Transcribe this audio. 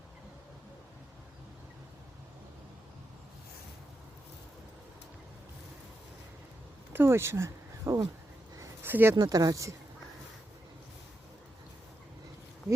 Точно. Вон, сидять на травці.